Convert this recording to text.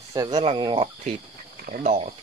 Sẽ rất là ngọt thịt, nó đỏ.